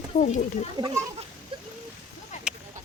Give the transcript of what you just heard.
ಹೋಗ್ಬೋದು.